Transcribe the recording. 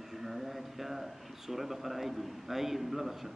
ژمارە ئایەتەکە سوڕەی بەقەرە ئای دوو ئای بڵە بەخشە.